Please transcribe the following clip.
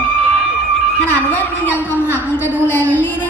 ขนาดแว่นมึงยังทำหักมึงจะดูแลลิลลี่ได้